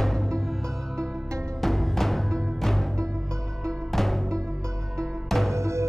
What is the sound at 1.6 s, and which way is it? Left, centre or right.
Music, centre.